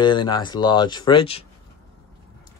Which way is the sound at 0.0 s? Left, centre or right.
Centre.